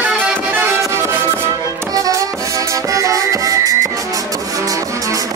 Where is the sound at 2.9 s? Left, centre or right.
Right.